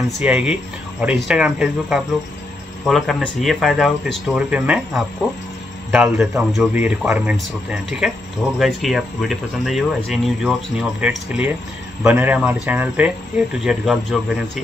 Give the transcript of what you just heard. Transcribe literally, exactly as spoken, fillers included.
आएगी। और Instagram Facebook आप लोग फॉलो करने से ये फ़ायदा हो कि स्टोरी पे मैं आपको डाल देता हूँ जो भी रिक्वायरमेंट्स होते हैं, ठीक है। तो होप गाइस कि आपको वीडियो पसंद आई हो। ऐसे new jobs new updates के लिए बने रहे हमारे चैनल पे। A to Z Gulf job vacancy.